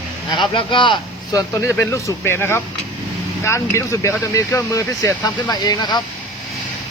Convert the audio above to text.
นะครับ แล้วก็ส่วนตัวนี้จะเป็นลูกสูบเบรกนะครับ การบิดลูกสูบเบรกเขาจะมีเครื่องมือพิเศษทำขึ้นมาเองนะครับ